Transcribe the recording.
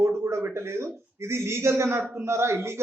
Board కూడా పెట్టలేదు. ఇది లీగల్ గా నడుపుతున్నారా, ఇల్లీగల్?